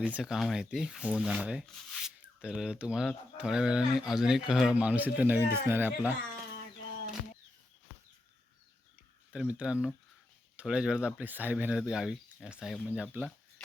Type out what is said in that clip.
काम आहे ते होऊन जाणार आहे. तर तुम्हाला थोड्या वेळाने अजून एक माणूस इथं नवीन दिसणार आहे आपला. तर मित्रांनो, थोड्याच वेळात आपले साहेब येणार आहेत गावी. साहेब म्हणजे आपला.